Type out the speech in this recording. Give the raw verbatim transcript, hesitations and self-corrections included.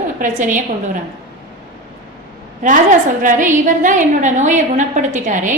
பிரச்சனையை கொண்டு வராங்க. ராஜா சொல்றாரு, இவர் தான் என்னோட நோயை குணப்படுத்திட்டாரே.